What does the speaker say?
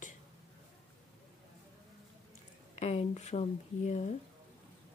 and from here.